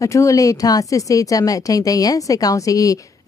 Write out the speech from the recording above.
အထူးအလေးထားစစ်ဆေးကြပ်မတ်ထိန်းသိမ်းရန်စစ်ကောင်စီ၏